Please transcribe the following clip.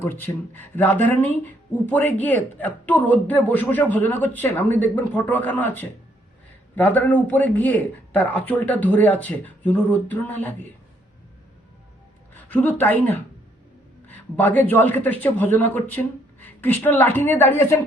করছেন। রাধারানী উপরে গিয়ে এত রৌদ্রে বসে বসে ভজনা করছেন, আপনি দেখবেন ফটো আঁকানো আছে, রাধারানী উপরে গিয়ে তার আঁচলটা ধরে আছে যেন রৌদ্র না লাগে। শুধু তাই না, বাঘে জল খেতে এসছে, ভজনা করছেন, কৃষ্ণ লাঠি নিয়ে দাঁড়িয়েছেন।